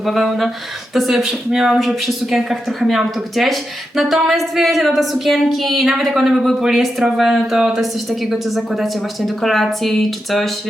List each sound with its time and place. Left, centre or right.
0.0 s a woman's voice: centre